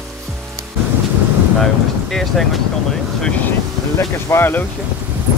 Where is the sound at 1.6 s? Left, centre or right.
Centre.